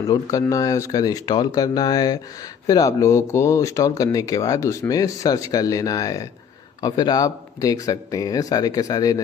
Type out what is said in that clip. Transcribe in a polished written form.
Download करना है, उसके बाद इंस्टॉल करना है। फिर आप लोगों को इंस्टॉल करने के बाद उसमें सर्च कर लेना है और फिर आप देख सकते हैं सारे के सारे।